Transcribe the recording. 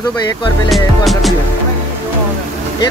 તો ભાઈ એકવાર પેલે એકવાર કરી દો.